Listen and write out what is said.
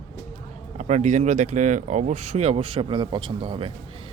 আপনার ডিজাইনগুলো দেখলে অবশ্যই অবশ্যই আপনাদের পছন্দ হবে।